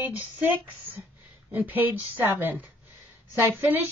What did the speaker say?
Page 6 and page 7. So I finished.